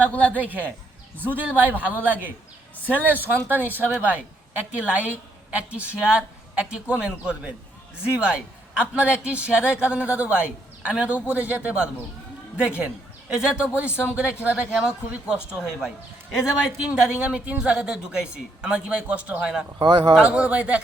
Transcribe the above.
খেলাগুলা দেখে যদি ভাই ভালো লাগে, ছেলের সন্তান হিসাবে ভাই একটি লাইক, একটি শেয়ার, একটি কমেন্ট করবেন। জি ভাই, আপনার একটি শেয়ারের কারণে দাদু ভাই আমি আরো উপরে যেতে পারবো। দেখেন এই যে এত পরিশ্রম করে খেলা দেখে আমার খুবই কষ্ট হয় ভাই। এই যে ভাই তিনটা রিং আমি তিন জায়গাতে ঢুকাইছি, আমার কি ভাই কষ্ট হয় না? হয়, হয়। তারপরে ভাই।